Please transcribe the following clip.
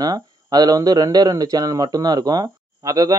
அதில் வந்து ரெண்டே ரெண்டு சேனல் மட்டும்தான் இருக்கும். அதை தான்.